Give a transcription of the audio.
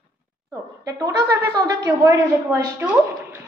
So the total surface of the cuboid is equals to